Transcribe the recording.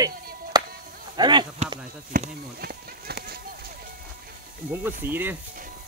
ไปไหม สภาพไหนก็สีให้หมด ผมก็สีดิ